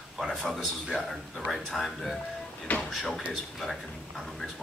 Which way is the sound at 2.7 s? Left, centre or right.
Left.